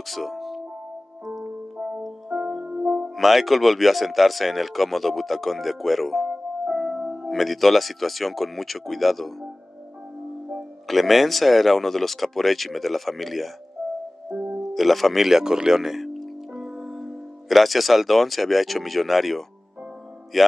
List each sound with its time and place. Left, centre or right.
0.0 s music: centre
1.8 s music: centre
2.8 s music: right
3.2 s speech: centre
6.2 s music: right
7.2 s speech: centre
10.9 s speech: centre
14.7 s speech: centre